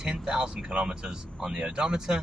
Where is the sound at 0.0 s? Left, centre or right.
Centre.